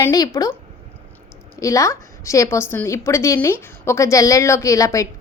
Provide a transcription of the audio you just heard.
అండి, ఇప్పుడు ఇలా షేప్ వస్తుంది. ఇప్పుడు దీన్ని ఒక జల్లెడలోకి ఇలా.